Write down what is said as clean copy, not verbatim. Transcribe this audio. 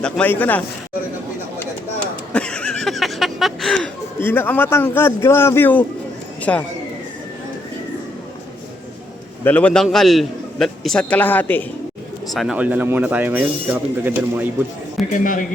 Dakmain ko na. Pinakamatangkad, grabe oh. Isa. Dalawang dangkal, isa't kalahati. Sana all na lang muna tayo ngayon. Grabe ang gaganda ng mga ibon. Kay makikita.